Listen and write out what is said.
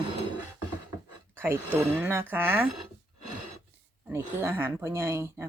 ไข่ตุ๋นนะคะ อันนี้คืออาหารพ่อใหญ่นะ